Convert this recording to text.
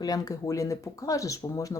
Коленки голі не покажеш, бо можна.